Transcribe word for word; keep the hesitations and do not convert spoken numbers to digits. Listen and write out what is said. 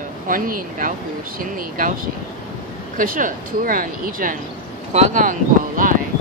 欢迎老虎心里高兴。可是突然一阵花岗过来。